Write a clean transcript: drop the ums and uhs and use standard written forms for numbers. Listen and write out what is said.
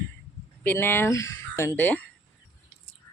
പിന്നെ ഉണ്ട്.